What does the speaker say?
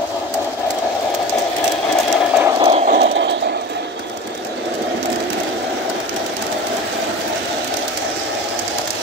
(no speech)